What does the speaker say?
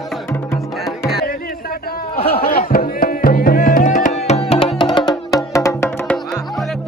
नमस्कार।